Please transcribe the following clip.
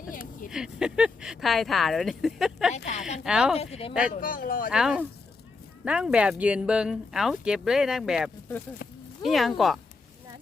ถ่ายถ่าแล้วนี่ เอา แต่ กล้องรอ เอานั่งแบบยืนเบิงเอาเก็บเลยนั่งแบบนี่ยังเกาะ